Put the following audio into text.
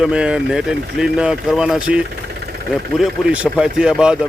અમે net and clean કરવાના છીએ અને પૂરેપૂરી સફાઈ થયા બાદ.